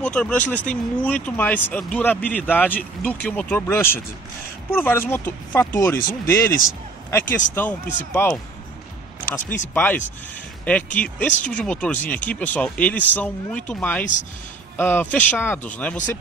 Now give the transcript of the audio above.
Motor brushless tem muito mais durabilidade do que o motor brushed, por vários fatores. Um deles, a questão principal, as principais, é que esse tipo de motorzinho aqui, pessoal, eles são muito mais fechados, né? Você